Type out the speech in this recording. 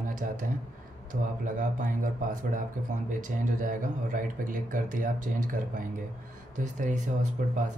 चाहते हैं तो आप लगा पाएंगे और पासवर्ड आपके फ़ोन पे चेंज हो जाएगा और राइट पे क्लिक करते ही आप चेंज कर पाएंगे। तो इस तरीके से हॉटस्पॉट पासवर्ड।